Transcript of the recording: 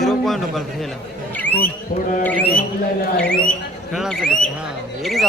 0 point उकल खेळला. थोडं आहे. खेळणार चालेल. हां, एरी.